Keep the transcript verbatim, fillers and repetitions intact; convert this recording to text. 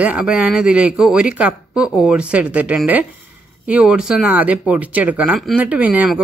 അപ്പോൾ ഞാനിതിലേക്ക് ഒരു കപ്പ് ഓട്സ് എടുത്തിട്ടുണ്ട്. ഈ ഓട്സ് ഒന്ന് ആദ്യം പൊടിച്ചെടുക്കണം. എന്നിട്ട് പിന്നെ നമുക്ക്